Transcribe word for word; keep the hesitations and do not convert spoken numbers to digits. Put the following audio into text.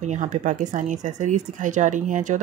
यहाँ पे पाकिस्तानी एसेसरीज़ दिखाई जा रही हैं। चौदह।